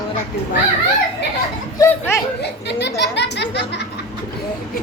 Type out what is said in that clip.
Over acting బాగా.